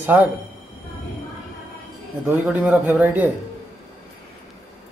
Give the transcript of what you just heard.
साग, दही कड़ी मेरा फेवरेट है।